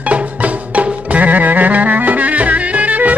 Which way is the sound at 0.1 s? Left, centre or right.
Right.